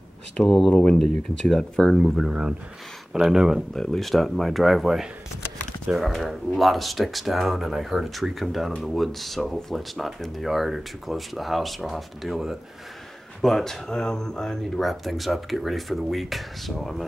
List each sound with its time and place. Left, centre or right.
0.5 s speech: centre
0.7 s speech: centre
2.0 s speech: centre
3.7 s speech: centre